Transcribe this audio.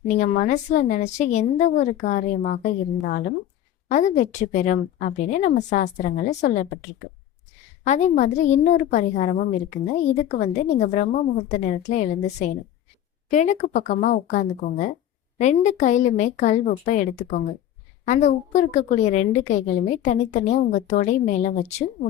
நீங்கள் மனசில் நினச்ச எந்த ஒரு காரியமாக இருந்தாலும் அது வெற்றி பெறும் அப்படின்னு நம்ம சாஸ்திரங்களில் சொல்லப்பட்டிருக்கு. அதே மாதிரி இன்னொரு பரிகாரமும் இருக்குங்க. இதுக்கு வந்து நீங்கள் பிரம்ம முகூர்த்த நேரத்தில் எழுந்து செய்யணும். கிழக்கு பக்கமாக உட்காந்துக்கோங்க. ரெண்டு கையிலுமே கல் உப்பை எடுத்துக்கோங்க. அந்த உப்பு இருக்கக்கூடிய ரெண்டு கைகளுமே தனித்தனியாக உங்கள் தொடை மேலே வச்சு.